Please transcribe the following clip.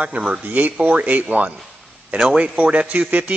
Number B8481, an 08 Ford F-250.